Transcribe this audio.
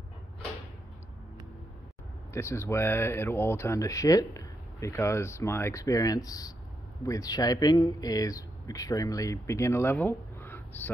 This is where it'll all turn to shit, because my experience with shaping is extremely beginner level. So